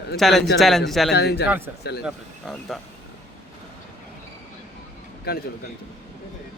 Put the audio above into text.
Challenge, challenge, challenge. Challenge. അതാ. കാണിച്ചോളൂ, കാണിച്ചോളൂ.